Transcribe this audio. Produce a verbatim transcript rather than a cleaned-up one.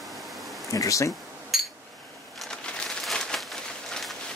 Interesting.